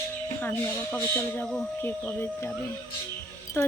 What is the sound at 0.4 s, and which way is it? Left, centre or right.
Speech, left.